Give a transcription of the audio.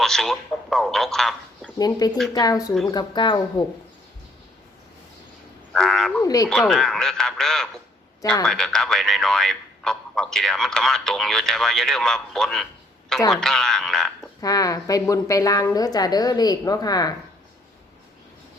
0 กับ96ครับ เน้นไปที่90กับ96 ครับ เลขเก้า บนล่างเด้อครับเด้อ จ้าก ลับไปก็กลับไปหน่อยๆเพราะที่แล้วมันก็มาตรงอยู่แต่ว่าอย่าลืมว่าบนทั้งบนทั้งล่างนะ ค่ะ ไปบนไปล่างเด้อจ้าเด้อเลขเนาะค่ะ